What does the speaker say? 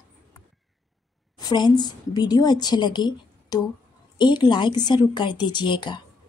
Friends, video अच्छे लगे तो एक लाइक ज़रूर कर दीजिएगा।